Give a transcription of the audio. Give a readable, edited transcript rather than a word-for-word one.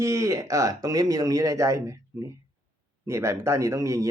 ตรงนี้มีตรงนี้ในใจไหมนี่แบดมินตันนี่ต้องมีอย่างนี้